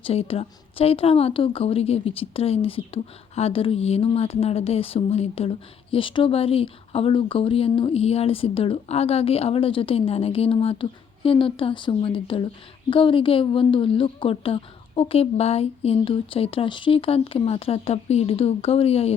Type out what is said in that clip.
ಚೈತ್ರ. ಚೈತ್ರ ಮಾತು ಗೌರಿಗೆ ವಿಚಿತ್ರ ಎನ್ನಿಸಿತ್ತು. ಆದರೂ ಏನೂ ಮಾತನಾಡದೆ ಸುಮ್ಮನಿದ್ದಳು. ಎಷ್ಟೋ ಬಾರಿ ಅವಳು ಗೌರಿಯನ್ನು ಹೀಯಾಳಿಸಿದ್ದಳು. ಹಾಗಾಗಿ ಅವಳ ಜೊತೆ ನನಗೇನು ಮಾತು ಎನ್ನುತ್ತಾ ಸುಮ್ಮನಿದ್ದಳು. ಗೌರಿಗೆ ಒಂದು ಲುಕ್ ಕೊಟ್ಟ ಓಕೆ ಬಾಯ್ ಎಂದು ಚೈತ್ರ ಶ್ರೀಕಾಂತ್ಗೆ ಮಾತ್ರ ತಪ್ಪಿ ಹಿಡಿದು ಗೌರಿಯ.